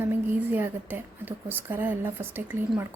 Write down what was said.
ನಮಗೆ ಈಸಿ ಆಗುತ್ತೆ. ಅದಕ್ಕೋಸ್ಕರ ಎಲ್ಲ ಫಸ್ಟೇ ಕ್ಲೀನ್ ಮಾಡ್ಕೊ.